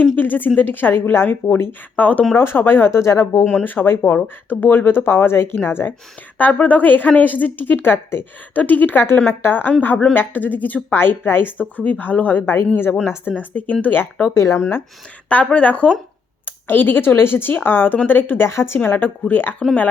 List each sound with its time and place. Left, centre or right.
0.0 s a woman's voice: left
3.5 s a woman's voice: left
14.3 s speech: left
15.3 s a woman's voice: centre
16.5 s speech: left